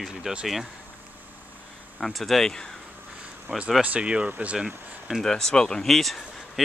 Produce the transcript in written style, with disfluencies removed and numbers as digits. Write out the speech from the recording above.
Usually does here. And today, whereas the rest of Europe is in the sweltering heat,